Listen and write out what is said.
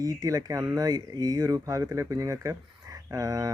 PETയിലൊക്കെ അന്ന് ഈ ഒരു വിഭാഗത്തിലെ കുഞ്ഞുങ്ങൾക്ക്.